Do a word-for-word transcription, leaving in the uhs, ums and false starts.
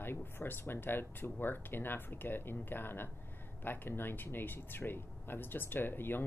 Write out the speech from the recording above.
I first went out to work in Africa, in Ghana, back in nineteen eighty-three. I was just a, a young